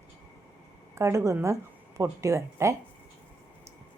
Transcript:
കടുകൊന്ന് പൊട്ടി വരട്ടെ.